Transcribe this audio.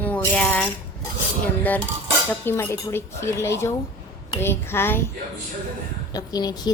હું હવે આ અંદર ટકી માટે થોડી ખીર લઈ જાઉં તો એ ખાય. ટકીને ખીર.